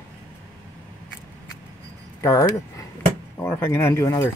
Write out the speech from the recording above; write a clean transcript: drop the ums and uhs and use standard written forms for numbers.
Guard. I wonder if I can undo another.